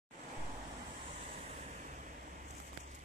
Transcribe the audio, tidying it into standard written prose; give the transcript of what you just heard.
(no speech)